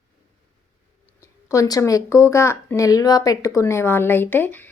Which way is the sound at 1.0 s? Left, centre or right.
Centre.